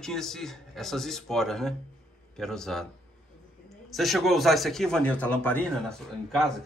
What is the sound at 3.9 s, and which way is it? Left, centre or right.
A man's voice, centre.